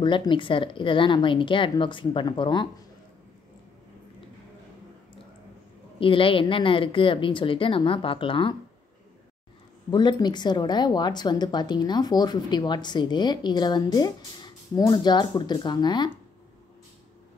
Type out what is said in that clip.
Bullet mixer இதை தான் நம்ம இன்றைக்கி அன்பாக்சிங் பண்ண போகிறோம். இதில் என்னென்ன இருக்குது அப்படின்னு சொல்லிட்டு நம்ம பார்க்கலாம். புல்லட் மிக்சரோட வாட்ஸ் வந்து பார்த்திங்கன்னா 450 வாட்ஸ் இது. இதில் வந்து 3 ஜார் கொடுத்துருக்காங்க.